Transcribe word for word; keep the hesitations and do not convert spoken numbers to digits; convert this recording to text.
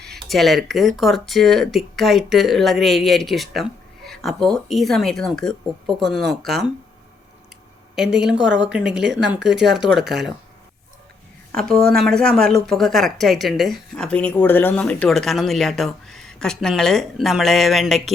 ചിലർക്ക് കുറച്ച് തിക്കായിട്ട് ഉള്ള ഗ്രേവി ആയിരിക്കും ഇഷ്ടം. അപ്പോൾ ഈ സമയത്ത് നമുക്ക് ഉപ്പൊക്കെ ഒന്ന് നോക്കാം. എന്തെങ്കിലും കുറവൊക്കെ ഉണ്ടെങ്കിൽ നമുക്ക് ചേർത്ത് കൊടുക്കാമല്ലോ. അപ്പോൾ നമ്മുടെ സാമ്പാറിൽ ഉപ്പൊക്കെ കറക്റ്റായിട്ടുണ്ട്. അപ്പോൾ ഇനി കൂടുതലൊന്നും ഇട്ട് കൊടുക്കാനൊന്നുമില്ല കേട്ടോ. കഷ്ണങ്ങൾ നമ്മളെ വെണ്ടയ്ക്ക.